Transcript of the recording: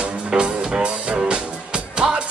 Hot.